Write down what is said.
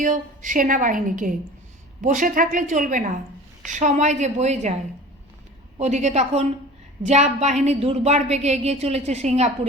সেনাবাহিনীকে। বসে থাকলে চলবে না, সময় যে বয়ে যায়। ওদিকে তখন জাপ বাহিনী দুর্বার বেগে এগিয়ে চলেছে সিঙ্গাপুরে।